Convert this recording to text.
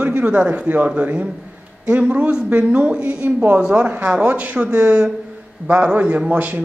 رو در اختیار داریم. امروز به نوعی این بازار حراج شده برای ماشین.